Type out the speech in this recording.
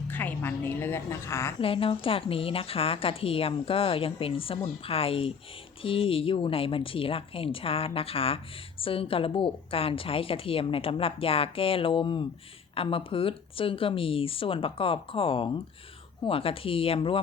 ไขมันในเลือดนะคะ และนอกจากนี้นะคะ กระเทียมก็ยังเป็นสมุนไพรที่อยู่ในบัญชีหลักแห่งชาตินะคะ ซึ่งก็ระบุการใช้กระเทียมในตำรับยาแก้ลมอัมพฤกษ์ซึ่งก็มีส่วนประกอบของ หัวกระเทียมร่วม